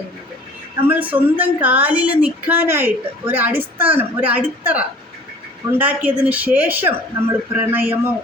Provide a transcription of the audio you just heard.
നമ്മൾ സ്വന്തം കാലിൽ നിൽക്കാനായിട്ട് ഒരടിസ്ഥാനം, ഒരടിത്തറ ഉണ്ടാക്കിയതിന് ശേഷം നമ്മൾ പ്രണയമോ.